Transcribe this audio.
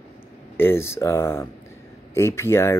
Is API.